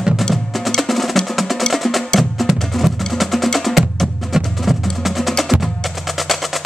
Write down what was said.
(no speech)